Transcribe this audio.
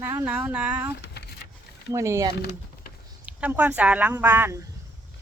หนาวหนาวหนาว มื้อนี้ทำความสะอาดหลังบ้าน